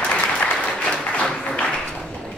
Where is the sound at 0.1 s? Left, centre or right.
Left.